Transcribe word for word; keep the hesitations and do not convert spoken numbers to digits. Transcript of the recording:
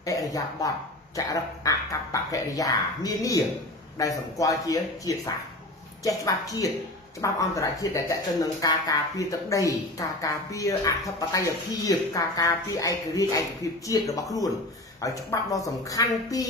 ឥរិយាបថ ចរិត អាកប្បកិរិយានានា ដែលសម្គាល់ជាជាតិសាសន៍ ចេះច្បាប់ជាតិ ច្បាប់អន្តរជាតិដែលទាក់ទងនឹងការការពារទឹកដី ការការពារអធិបតេយ្យភាព ការការពារឯករាជ្យឯកភាពជាតិរបស់ខ្លួន។ ហើយច្បាប់ដ៏សំខាន់ពីរ។